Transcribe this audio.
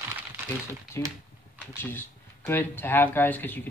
Basic too, which is good to have, guys, because you can.